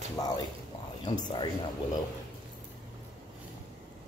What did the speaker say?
Lolly, I'm sorry, not Willow.